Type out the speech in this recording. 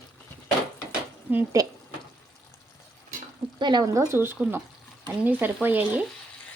అంతే. ఉప్పు ఎలా ఉందో చూసుకుందాం. అన్నీ సరిపోయాయి.